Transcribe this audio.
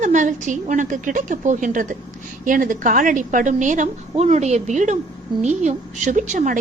மகிழ்ச்சி உனக்கு கிடைக்கப் போகின்றது. எனது காலடி படும் நேரம் உன்னுடைய வீடும் நீயும் சுபிட்சமடைய.